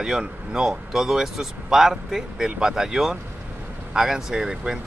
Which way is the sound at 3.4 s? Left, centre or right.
Right.